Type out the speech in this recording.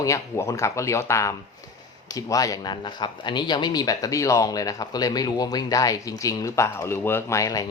เงี้ยหัวคนขับก็เลี้ยวตาม คิดว่าอย่างนั้นนะครับ อันนี้ยังไม่มีแบตเตอรี่รองเลยนะครับ ก็เลยไม่รู้ว่าวิ่งได้จริง ๆ หรือเปล่าหรือ work ไหมอะไร